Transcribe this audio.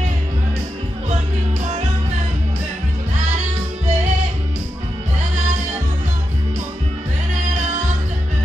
Working for a man every night and day. And I never lost 1 minute of the.